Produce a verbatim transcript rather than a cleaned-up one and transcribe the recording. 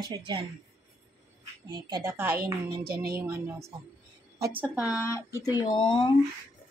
Siya dyan. Eh, kada kain, nandyan na yung ano. Sa, at saka, ito yung